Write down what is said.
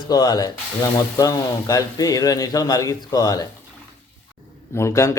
వేసుకోవాలి. ఇలా మొత్తం కలిపి 20 నిమిషాలు మరిగించుకోవాలి. ముల్కంకాయ.